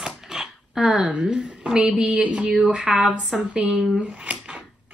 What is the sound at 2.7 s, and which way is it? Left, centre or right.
Speech, centre.